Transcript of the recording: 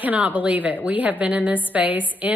Cannot believe it. We have been in this space in